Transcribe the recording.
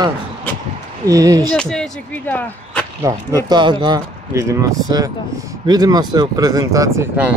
I do sljedećeg videa. Da, do tada vidimo se. Da. Vidimo se u prezentaciji hrane.